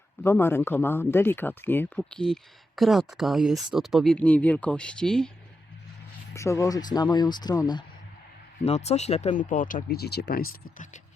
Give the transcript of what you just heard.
Dwoma rękoma, delikatnie, póki kratka jest odpowiedniej wielkości, przełożyć na moją stronę. No co ślepemu po oczach, widzicie Państwo, tak.